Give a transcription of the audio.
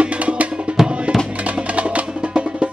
(no speech)